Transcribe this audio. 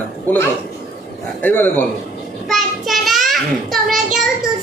বলে বলো। হ্যাঁ, এবারে বলো। বাচ্চারা, তোমরা কেউ।